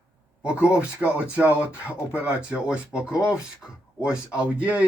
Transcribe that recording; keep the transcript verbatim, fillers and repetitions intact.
Покровська оця от операція, ось Покровськ, ось Авдіївка.